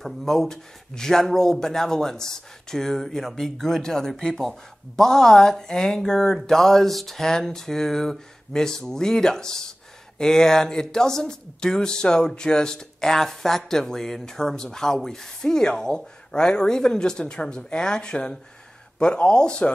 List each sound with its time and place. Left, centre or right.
0.0 s speech: centre